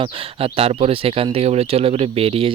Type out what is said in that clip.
আর তারপরে সেখান থেকে বলে চলো এবারে বেরিয়ে।